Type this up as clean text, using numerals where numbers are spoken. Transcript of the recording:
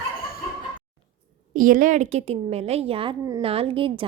ಎಲೆ ಅಡಿಕೆ ತಿಂದಮೇಲೆ ಯಾರ ನಾಲಿಗೆ.